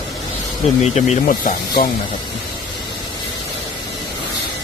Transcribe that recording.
รุ่นนี้จะมีทั้งหมด 3 กล้องนะครับ